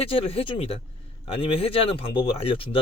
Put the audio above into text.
해제를 해줍니다. 아니면 해제하는 방법을 알려준다.